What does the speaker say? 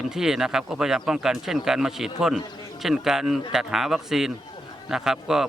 ที่นะครับก็พยายามป้องกันเช่นการมาฉีดพ่นเช่นการจัดหาวัคซีน นะครับก็